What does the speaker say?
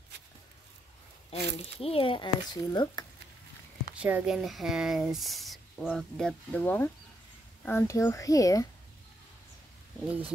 And here, as we look, Sherghan has walked up the wall until here.